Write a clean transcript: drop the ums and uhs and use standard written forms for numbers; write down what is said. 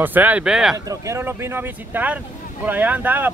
O sea, y vea. El troquero los vino a visitar, por allá andaba.